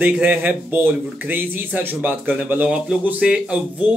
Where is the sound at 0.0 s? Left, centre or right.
Right.